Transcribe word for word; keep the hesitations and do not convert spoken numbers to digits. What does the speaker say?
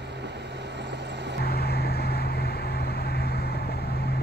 (no speech)